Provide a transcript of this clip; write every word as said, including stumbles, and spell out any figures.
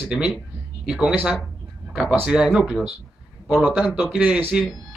siete mil y con esa capacidad de núcleos. Por lo tanto, quiere decir